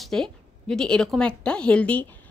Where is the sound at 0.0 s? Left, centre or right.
Centre.